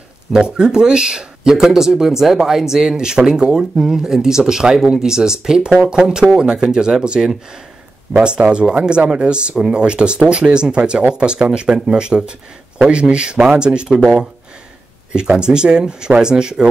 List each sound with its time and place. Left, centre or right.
0.3 s speech: centre